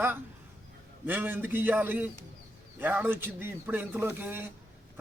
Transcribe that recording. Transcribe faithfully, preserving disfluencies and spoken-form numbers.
మేము ఎందుకు ఇవ్వాలి? ఏడొచ్చింది ఇప్పుడు ఇంతలోకి?